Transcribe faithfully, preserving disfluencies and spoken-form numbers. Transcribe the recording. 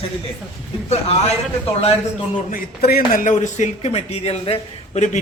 ശരിയല്ലേ? ഇത്ര ആയിരത്തി തൊള്ളായിരത്തി തൊണ്ണൂറിന് ഇത്രയും നല്ല ഒരു സിൽക്ക് മെറ്റീരിയലിന്റെ ഒരു.